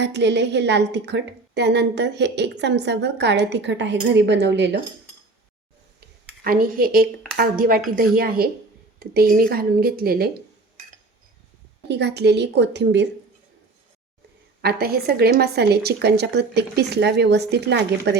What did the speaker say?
घातलेले हे लाल तिखट, त्यानंतर हे एक चमचाभर काळं तिखट आहे घरी बनवलेलं आणि हे एक अर्धी वाटी दही आहे, तर तेही मी घालून घेतलेले. ही घातलेली कोथिंबीर. आता हे सगळे मसाले चिकनच्या प्रत्येक पीसला व्यवस्थित लागेपर्यंत.